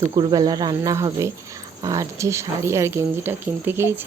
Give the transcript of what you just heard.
দুপুরবেলা রান্না হবে। আর যে শাড়ি আর গেঞ্জিটা কিনতে গিয়েছি।